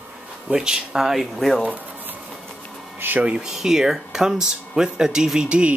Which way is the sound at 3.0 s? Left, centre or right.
Right.